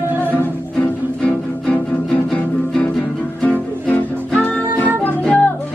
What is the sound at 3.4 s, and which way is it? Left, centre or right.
Music, centre.